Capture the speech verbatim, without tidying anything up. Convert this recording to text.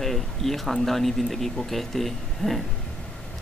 है, ये ख़ानदानी ज़िंदगी को कहते हैं।